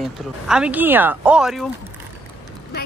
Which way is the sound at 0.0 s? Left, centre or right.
Centre.